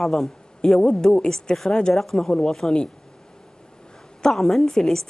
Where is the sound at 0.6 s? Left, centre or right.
Centre.